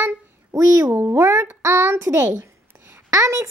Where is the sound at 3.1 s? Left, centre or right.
Right.